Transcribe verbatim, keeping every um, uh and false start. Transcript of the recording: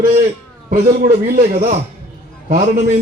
ప్రజలు కూడా వీళ్ళే కదా. కారణం.